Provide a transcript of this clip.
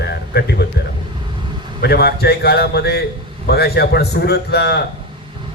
तयार, कटिबद्ध राहू. म्हणजे मागच्याही काळामध्ये मगाशी आपण सुरतला.